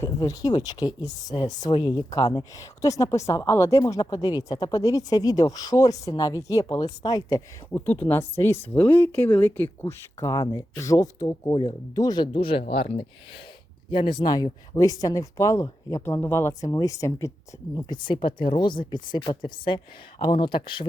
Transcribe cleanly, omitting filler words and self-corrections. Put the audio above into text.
Верхівочки із своєї кани. Хтось написав: "Алла, де можна подивитися?" Та подивіться відео в шорсі навіть є, полистайте. Отут у нас ріс великий-великий кущ кани жовтого кольору. Дуже-дуже гарний. Я не знаю, листя не впало. Я планувала цим листям ну, підсипати рози, підсипати все, а воно так швидко.